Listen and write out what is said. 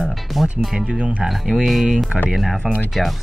我今天就用它了，因为可怜啊，放在家。